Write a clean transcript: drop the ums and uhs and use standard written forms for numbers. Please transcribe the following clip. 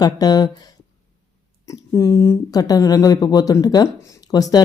కట్ట రంగ విప్పబోతుండగా వస్తారు.